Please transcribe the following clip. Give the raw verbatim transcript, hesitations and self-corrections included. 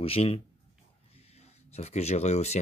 Origine. Sauf que j'ai rehaussé.